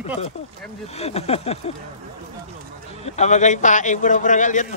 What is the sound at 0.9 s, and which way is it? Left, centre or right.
Speech, left.